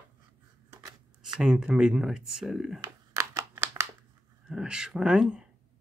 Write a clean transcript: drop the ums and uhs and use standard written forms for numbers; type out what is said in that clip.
Szerintem egy nagyszerű ásvány.